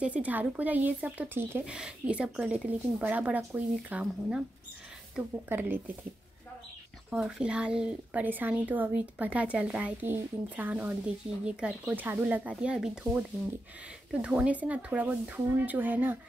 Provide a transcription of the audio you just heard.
जैसे झाड़ू पोछा ये सब तो ठीक है, ये सब कर लेते, लेकिन बड़ा बड़ा कोई भी काम हो ना तो वो कर लेते थे। और फ़िलहाल परेशानी तो अभी पता चल रहा है कि इंसान, और देखिए ये घर को झाड़ू लगा दिया, अभी धो देंगे। तो धोने से ना थोड़ा बहुत धूल जो है ना।